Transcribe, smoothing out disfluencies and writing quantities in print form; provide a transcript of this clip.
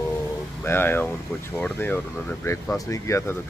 मैं आया हूँ उनको छोड़ने और उन्होंने ब्रेकफास्ट नहीं किया था, तो।